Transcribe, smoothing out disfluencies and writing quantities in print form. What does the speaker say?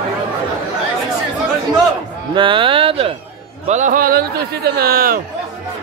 Nada. Bola rolando, torcida não.